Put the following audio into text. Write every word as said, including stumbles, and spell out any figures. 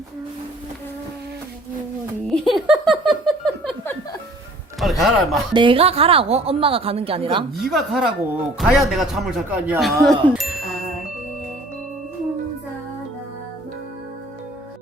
빨리 가라 임마. 내가 가라고? 엄마가 가는 게 아니라? 그러니까 네가 가라고. 가야 내가 잠을 잘 거 아니야. 아기.